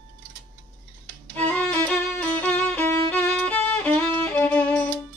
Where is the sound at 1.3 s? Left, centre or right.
Centre.